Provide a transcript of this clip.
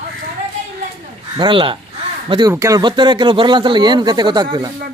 ಬರಲ್ಲ. ಮತ್ತೆ ಇವ್ರು ಕೆಲವ್ರು ಬರ್ತಾರೆ, ಕೆಲವ್ರು ಬರಲ್ಲ ಅಂತಲ್ಲ, ಏನು ಕತೆ ಗೊತ್ತಾಗ್ತಿಲ್ಲ.